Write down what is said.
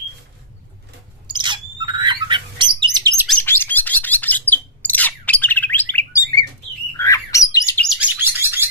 (no speech)